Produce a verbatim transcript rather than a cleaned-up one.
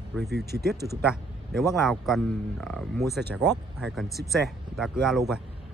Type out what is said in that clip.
Review chi tiết cho chúng ta. Nếu bác nào cần uh, mua xe trả góp hay cần ship xe, chúng ta cứ alo về.